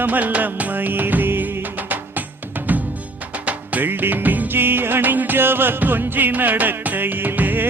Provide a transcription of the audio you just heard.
மல்ல மயிலே, வெள்ளி மிஞ்சி அணிஞ்சவ கொஞ்சி நடக்கையிலே.